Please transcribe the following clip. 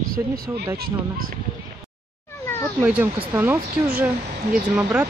Сегодня все удачно у нас. Вот мы идем к остановке уже, едем обратно.